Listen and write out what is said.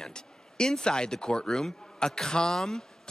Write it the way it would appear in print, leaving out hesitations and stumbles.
Inside the courtroom, a calm,